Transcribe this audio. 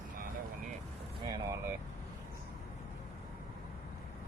มาแล้ววันนี้แน่นอนเลย